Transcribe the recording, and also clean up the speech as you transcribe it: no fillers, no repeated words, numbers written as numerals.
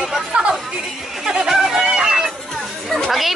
Okay.